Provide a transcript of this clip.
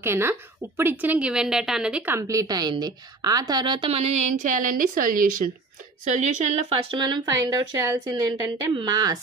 ఓకేనా? ఇప్పుడు ఇచ్చిన గివెన్ డేటా అనేది కంప్లీట్ అయింది. ఆ తర్వాత మనం ఏం చేయాలండి? సొల్యూషన్లో ఫస్ట్ మనం ఫైండ్ అవుట్ చేయాల్సింది ఏంటంటే మాస్.